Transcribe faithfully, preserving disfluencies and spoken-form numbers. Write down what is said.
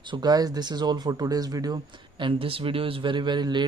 So guys, this is all for today's video, and this video is very very late.